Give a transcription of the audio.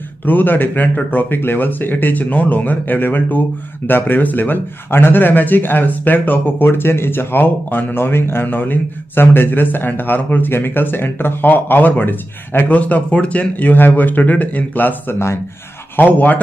Through the different trophic levels, it is no longer available to the previous level. Another amazing aspect of a food chain is how unknowing some dangerous and harmful chemicals enter our bodies. Across the food chain, you have studied in class 9 how water